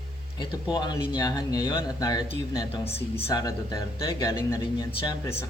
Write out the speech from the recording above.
Ito po ang linyahan ngayon at narrative na itong si Sara Duterte. Galing na rin yan siyempre sa